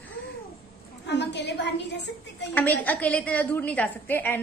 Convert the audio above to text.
हम अकेले बाहर नहीं जा सकते कहीं। हम अकेले इतना दूर नहीं जा सकते। एंड।